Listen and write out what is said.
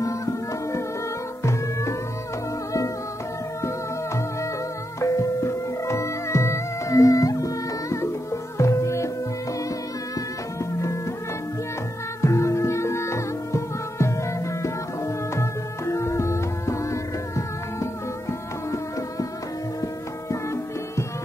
(no speech)